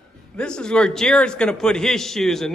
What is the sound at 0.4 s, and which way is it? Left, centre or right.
A man's voice, centre.